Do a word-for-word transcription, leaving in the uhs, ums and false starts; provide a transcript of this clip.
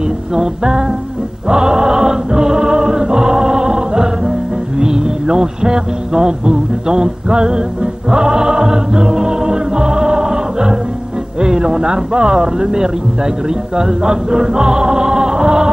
Son bain, comme tout le monde. Puis l'on cherche son bouton de colle, comme tout le monde. Et l'on arbore le mérite agricole, comme tout le monde.